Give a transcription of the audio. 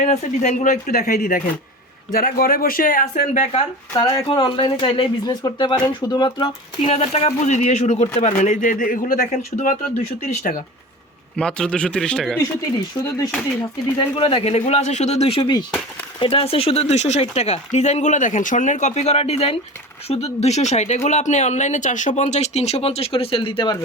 আছে, ডিজাইনগুলো একটু দেখাই দিই। দেখেন, যারা ঘরে বসে আছেন বেকার, তারা এখন অনলাইনে চাইলেই বিজনেস করতে পারেন। শুধুমাত্র 3000 টাকা পুঁজি দিয়ে শুরু করতে পারবেন। এই যে এগুলো দেখেন, শুধুমাত্র 230 টাকা। মাত্র 230 টাকা। 230, শুধু 230। আজকে ডিজাইনগুলো দেখেন, এগুলো আছে শুধু 220, এটা আছে শুধু 260 টাকা। ডিজাইনগুলো দেখেন, স্বর্ণের কপি করা ডিজাইন, শুধু 260। এগুলো আপনি অনলাইনে 450, 350 করে সেল দিতে পারবেন।